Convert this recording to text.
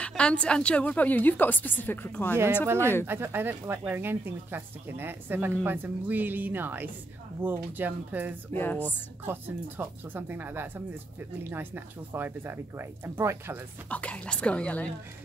And Joe, what about you? You've got a specific requirement, haven't you? I don't like wearing anything with plastic in it. So if I can find some really nice wool jumpers or cotton tops or something like that, something that's really nice natural fibres, that'd be great. And bright colours. Okay, let's go. Yellow.